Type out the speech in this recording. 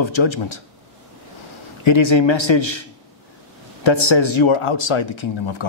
Of judgment. It is a message that says you are outside the kingdom of God.